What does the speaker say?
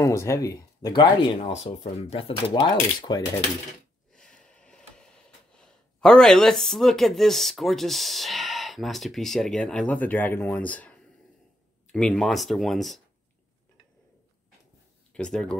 One was heavy. The Guardian also from Breath of the Wild is quite heavy. All right, let's look at this gorgeous masterpiece yet again. I love the dragon ones. I mean monster ones. Because they're gorgeous.